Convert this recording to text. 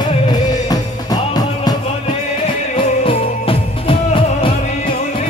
પાવન બનેલો.